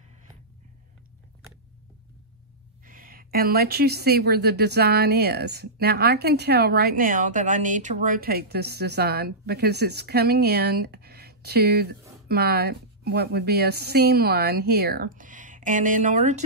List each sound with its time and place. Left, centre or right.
2.8 s speech: right